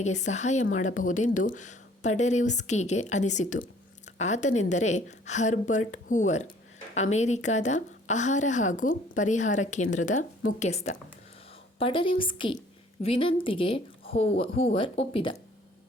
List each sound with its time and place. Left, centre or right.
0.0 s speech: left